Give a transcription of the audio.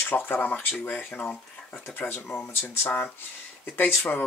Clock that I'm actually working on at the present moment in time. It dates from